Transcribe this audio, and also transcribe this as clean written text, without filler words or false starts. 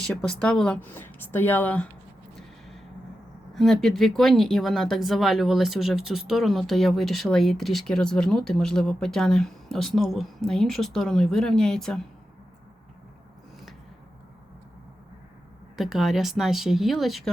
Ще поставила, стояла на підвіконні, і вона так завалювалась уже в цю сторону, то я вирішила її трішки розвернути, можливо, потягне основу на іншу сторону і вирівняється. Така рясна ще гілочка.